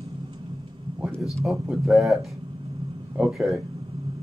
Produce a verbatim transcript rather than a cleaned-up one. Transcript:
What is up with that? Okay.